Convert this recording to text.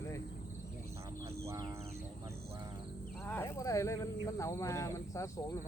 เลย คู่3,000กว่า2,000กว่า แพ้บ่ได้เลยมันเอามามันสะสม